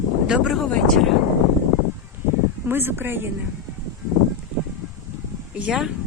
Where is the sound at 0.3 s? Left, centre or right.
Centre.